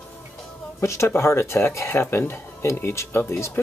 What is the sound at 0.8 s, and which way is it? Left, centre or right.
Speech, left.